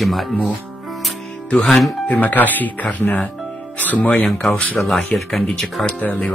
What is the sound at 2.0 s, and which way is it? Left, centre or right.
Speech, left.